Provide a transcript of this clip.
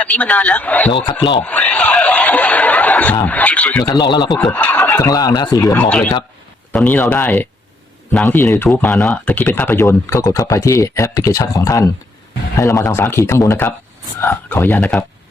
แบบนี้มานานแล้ว แล้วก็คัดลอก เมื่อคัดลอกแล้วเราก็กดข้างล่างนะสี่เหลี่ยมออกเลยครับ ตอนนี้เราได้ หนังที่ใน YouTube มาเนาะตะกี้เป็นภาพยนตร์ก็กดเข้าไปที่แอปพลิเคชันของท่าน ให้เรามาทางสามขีดข้างบนนะครับ ขออนุญาตนะครับ